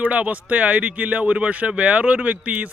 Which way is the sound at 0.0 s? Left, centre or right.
Right.